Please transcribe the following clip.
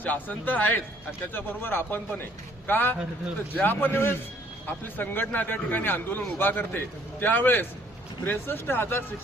शासन तर आहेच आणि त्याच्याबरोबर आपण पण आहे का? तर ज्या पण वेळेस आपली संघटना त्या ठिकाणी आंदोलन उभा करते, त्यावेळेस 63,000 शिक्षक.